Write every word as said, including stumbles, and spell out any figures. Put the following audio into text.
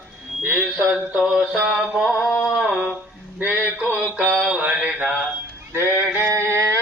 ఈ సంతోషము నీకు కావలిన నేడే.